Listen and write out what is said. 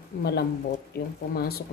Malambot. Yung pumasok.